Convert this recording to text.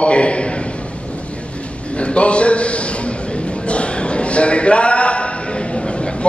Ok. Entonces, se declara.